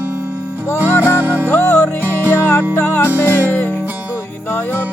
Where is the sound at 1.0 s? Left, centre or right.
Right.